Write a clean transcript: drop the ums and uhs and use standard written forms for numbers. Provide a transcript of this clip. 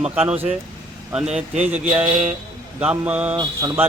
મકાનો છે અને તે જગ્યાએ ગામ સણબાર.